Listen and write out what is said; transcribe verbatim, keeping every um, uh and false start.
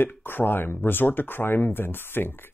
Crime, resort to crime than think.